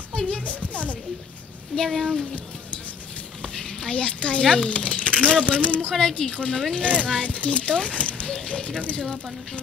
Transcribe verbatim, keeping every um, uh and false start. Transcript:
Ahí viene. No, no viene. Ya veo. Ahí está el... No lo podemos mojar aquí. Cuando venga el gatito. Creo que se va para el otro.